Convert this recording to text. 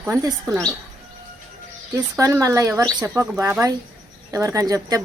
కొని తీసుకున్నాడు. తీసుకొని మళ్ళీ ఎవరికి చెప్పకు బాబాయ్, ఎవరికని చెప్తే.